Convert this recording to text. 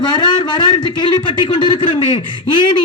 வரார் வரார் என்று கேள்விப்பட்டு கொண்டிருக்கிறோமே, ஏன்?